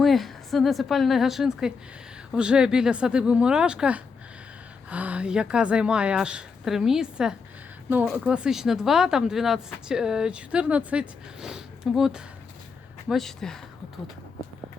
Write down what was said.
Ми з Інеси Павлівною Гашинською вже біля садиби Мурашка, яка займає аж три місця. Ну, класично два, там 12, 14. Вот. Бачите, отут.